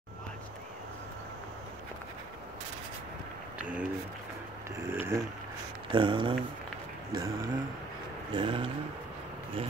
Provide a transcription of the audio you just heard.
Watch this. Da, da, da, da, da, da, da.